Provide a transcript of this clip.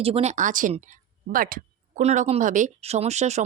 জীবনে আছেন, বাট কোনো রকমভাবে সমস্যার।